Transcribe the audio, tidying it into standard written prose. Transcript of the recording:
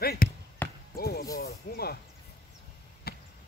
Vem. Boa bola. Uma.